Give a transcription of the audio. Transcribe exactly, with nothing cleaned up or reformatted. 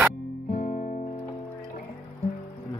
(no speech)